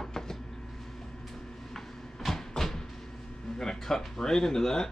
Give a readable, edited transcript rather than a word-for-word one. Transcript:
I'm going to cut right into that.